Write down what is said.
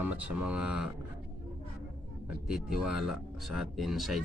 Salamat sa mga nagtitiwala sa atin side.